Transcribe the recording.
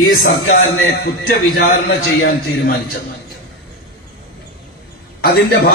ഈ സർക്കാരിനെ കുറ്റവിചാരണ ചെയ്യാൻ തീരുമാനിച്ചത്. അതിന്റെ